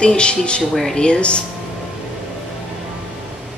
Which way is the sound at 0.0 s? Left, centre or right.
Left.